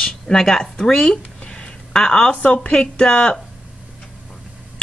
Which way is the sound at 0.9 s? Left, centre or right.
Left.